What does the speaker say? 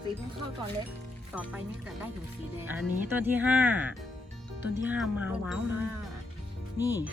สีเพิ่งเข้าตอนเล็ก ต่อไปนี่จะได้ถึงสีแดง อันนี้ต้นที่ห้า ต้นที่ห้ามาว้าวเลย นี่